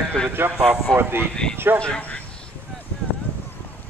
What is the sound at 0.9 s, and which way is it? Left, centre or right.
Speech, right.